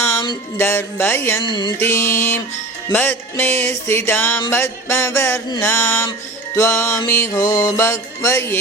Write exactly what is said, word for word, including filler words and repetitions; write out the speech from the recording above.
दर्पयन्तीं पद्मे स्थितां पद्मवर्णां त्वामिहो भगवये।